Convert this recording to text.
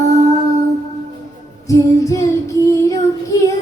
ജിൽ ജിൽ കിലുക്കിയ.